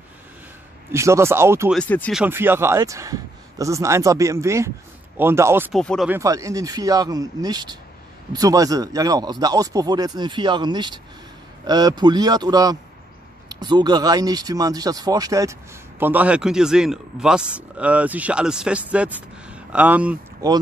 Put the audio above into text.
Ich glaube, das Auto ist jetzt hier schon 4 Jahre alt. Das ist ein 1er BMW und der Auspuff wurde auf jeden Fall in den 4 Jahren nicht, beziehungsweise, ja genau, also der Auspuff wurde jetzt in den 4 Jahren nicht poliert oder so gereinigt, wie man sich das vorstellt. Von daher könnt ihr sehen, was sich hier alles festsetzt. Und